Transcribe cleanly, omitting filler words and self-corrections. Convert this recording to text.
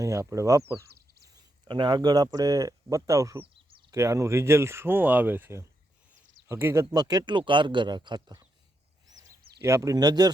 અહીંયા આપણે વાપરશું અને આગળ આપણે બતાવશું કે આનું રિઝલ્ટ શું આવે છે, હકીકતમાં કેટલું કારગર આ ખાતર, એ આપણી નજર.